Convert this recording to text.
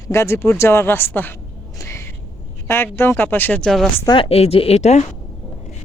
গাজীপুর যাওয়ার রাস্তা, একদম কাপাসিয়া যাওয়ার রাস্তা এই যে এটা।